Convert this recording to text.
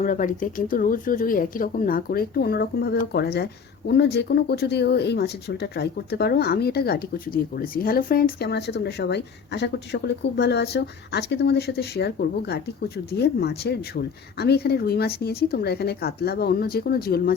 আমরা বাড়িতে, কিন্তু রোজ রোজ ওই একই রকম না করে একটু অন্যরকমভাবেও করা যায়। অন্য যে কোনো কচু দিয়েও এই মাছের ঝোলটা ট্রাই করতে পারো। আমি এটা গাটি কচু দিয়ে করেছি। হ্যালো ফ্রেন্ডস, কেমন আছো তোমরা সবাই? আশা করছি সকলে খুব ভালো আছো। আজকে তোমাদের সাথে শেয়ার করব গাটি কচু দিয়ে মাছের ঝোল। আমি এখানে রুই মাছ নিয়েছি, তোমরা এখানে কাতলা বা অন্য যে কোনো জিওল মাছ।